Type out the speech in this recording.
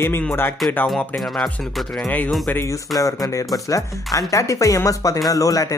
Gaming mode activate ஆகும் அப்படிங்கிற மாதிரி ஆப்ஷன் கொடுத்துருக்காங்க. இதுவும் பெரிய யூஸ்ஃபுல்லாக இருக்கும் இந்த இயர்பட்ஸில். அண்ட் 35 ms பார்த்தீங்கன்னா லோ.